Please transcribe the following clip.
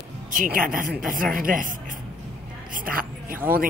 Chica doesn't deserve this. Stop holding.